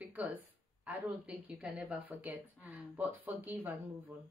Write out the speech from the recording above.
Because I don't think you can ever forget. But forgive and move on.